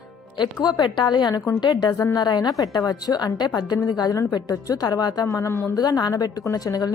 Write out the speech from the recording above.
ఎక్కువ పెట్టాలి అనుకుంటే డజన్నర అయినా పెట్టవచ్చు, అంటే 18 గాజులను పెట్టొచ్చు. తర్వాత మనం ముందుగా నానబెట్టుకున్న శనగల్ని